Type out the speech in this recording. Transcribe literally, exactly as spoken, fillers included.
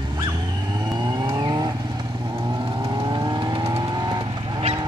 (no speech)